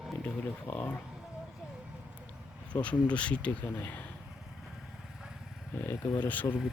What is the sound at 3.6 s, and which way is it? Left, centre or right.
Speech, left.